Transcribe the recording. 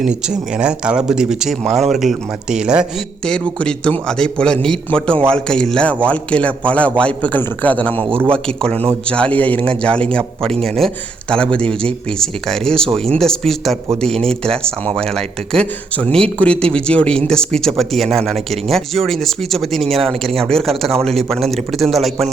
நிச்சயம் என தளபதி விஜய் மாணவர்கள் மத்தியில் நீட் தேர்வு குறித்தும் அதே போல் நீட் மட்டும் வாழ்க்கை இல்லை, வாழ்க்கையில் பல வாய்ப்புகள் இருக்குது, அதை நம்ம உருவாக்கி கொள்ளணும், ஜாலியாக இருங்க, ஜாலியாக படிங்கன்னு தளபதி விஜய் பேசியிருக்காரு. ஸோ இந்த ஸ்பீச் தற்போது இணையத்தில் செம வைரல் ஆகிட்டு இருக்கு. ஸோ நீட் குறித்து விஜயோட இந்த ஸ்பீச்சை பற்றி என்ன நினைக்கிறீங்க? விஜயோட இந்த ஸ்பீச்சை பற்றி நீங்கள் என்ன நினைக்கிறீங்க? அப்படியே ஒரு கருத்தை கமெண்ட் லீவ் பண்ணுங்க. இந்த பிடித்திருந்தால் லைக் பண்ணுங்க.